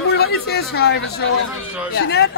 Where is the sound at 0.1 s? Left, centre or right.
Left.